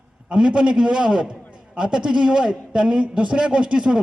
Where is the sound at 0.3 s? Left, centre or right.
Right.